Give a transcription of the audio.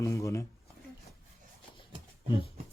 거네.